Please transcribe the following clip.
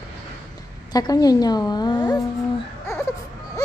Ta có nhiều nhỏ.